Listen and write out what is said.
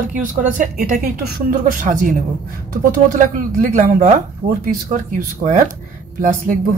Q square আছে, এটাকে একটু সুন্দর করে সাজিয়ে নেব। তো প্রথমত লিখলাম আমরা 4p square q square plus লিখবো।